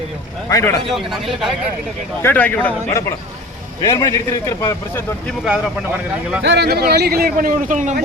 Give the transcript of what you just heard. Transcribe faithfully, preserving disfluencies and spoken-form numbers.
வாங்கிட்டு வாடா. கேட்டு வாங்கி விட வட போலாம். வேறு மணி நிறுத்தி இருக்கிற பிரச்சனை திமுக ஆதரவு பண்ண மாட்டேங்கிறீங்களா? சார், அந்த பக்கம் வழி கிளியர் பண்ணி விட சொல்லுங்க.